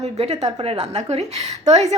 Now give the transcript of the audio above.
আমি বেটে তারপরে রান্না করি। তো এই যে।